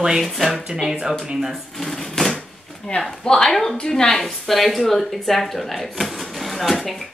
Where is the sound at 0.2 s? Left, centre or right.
Centre.